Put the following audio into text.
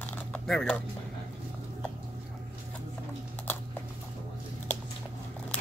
There we go.